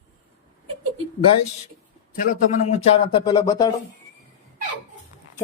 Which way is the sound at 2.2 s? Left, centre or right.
Left.